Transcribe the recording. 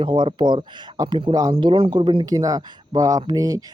হওয়ার পর আপনি কোনো আন্দোলন করবেন কি না, বা আপনি।